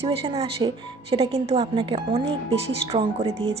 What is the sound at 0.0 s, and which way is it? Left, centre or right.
A woman's voice, right.